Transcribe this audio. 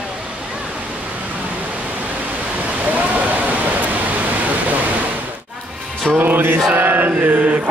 祝你生日。